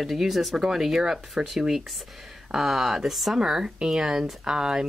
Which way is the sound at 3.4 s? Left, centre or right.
Centre.